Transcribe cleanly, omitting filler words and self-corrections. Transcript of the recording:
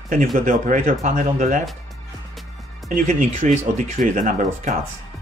Then you've got the operator panel on the left, and you can increase or decrease the number of cuts.